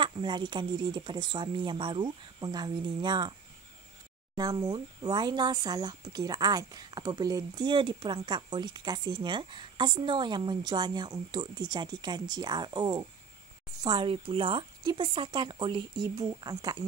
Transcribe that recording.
Melarikan diri daripada suami yang baru mengahwininya. Namun, Raina salah perkiraan apabila dia diperangkap oleh kekasihnya, Aznur, yang menjualnya untuk dijadikan GRO. Farid pula dibesarkan oleh ibu angkatnya.